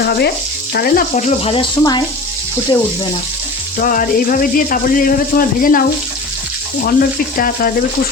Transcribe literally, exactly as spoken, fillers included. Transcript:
হবে, তাহলে না পটল ভাজার সময় ফুটে উঠবে না। তো আর এইভাবে দিয়ে তারপরে যদি এইভাবে তোমরা ভেজে নাও অন্য পিঠটা, তাহলে দেখবে খুব।